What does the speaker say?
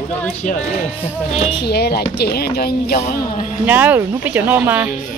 Chị là chị cho Nhớ nó phải cho nó mà.